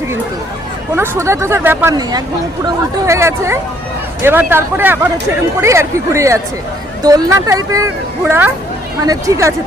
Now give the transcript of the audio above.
কিন্তু কোনো সোজা টোজার ব্যাপার নেই, একদম পুরো উল্টো হয়ে গেছে। এবার তারপরে আবার হচ্ছে এরকম করেই আর কি ঘুরে যাচ্ছে। দোলনা টাইপের ঘোড়া, মানে ঠিক আছে।